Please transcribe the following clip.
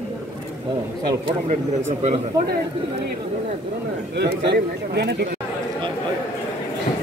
Sir, photo மட்டும் எடுத்துட்டு போயிடலாம் சார்.